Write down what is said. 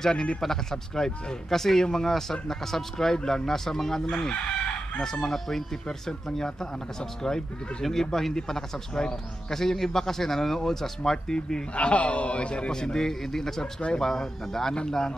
Dyan hindi pa nakasubscribe. Kasi yung mga nakasubscribe lang, nasa mga ano lang eh. Nasa mga 20% lang yata ang nakasubscribe. Yung iba hindi pa nakasubscribe. Kasi yung iba kasi nanonood sa Smart TV. Oo, isa rin Tapos hindi nag-subscribe, nadaanan lang.